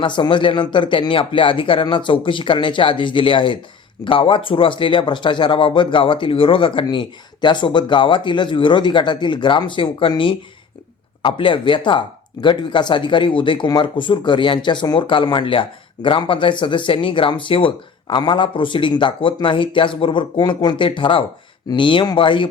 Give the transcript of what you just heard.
समजल्यानंतर त्यांनी आपल्या अधिकाऱ्यांना चौकशी करण्याचे आदेश दिले आहेत. गावात सुरू असलेल्या भ्रष्टाचाराबाबत गावातील विरोधकांनी, त्यासोबत गावातीलच विरोधी गटातील ग्रामसेवकांनी आपल्या व्यथा गट विकास अधिकारी उदयकुमार कुसूरकर यांच्यासमोर काल मांडल्या. ग्रामपंचायत सदस्यांनी ग्रामसेवक आम्हाला प्रोसिडिंग दाखवत नाही, त्याचबरोबर कोणकोणते ठराव नियमबाह्य.